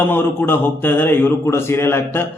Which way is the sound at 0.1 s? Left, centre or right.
Left.